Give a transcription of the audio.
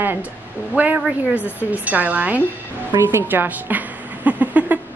And way over here is the city skyline. What do you think, Josh?